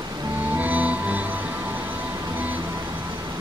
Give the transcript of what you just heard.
(no speech)